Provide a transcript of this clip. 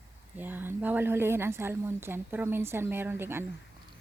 Yan, bawal hulihin ang salmon dyan. Pero minsan meron ding ano.